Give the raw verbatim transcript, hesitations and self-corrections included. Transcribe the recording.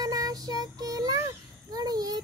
नाश केला गण.